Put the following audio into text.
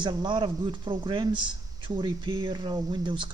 A lot of good programs to repair Windows.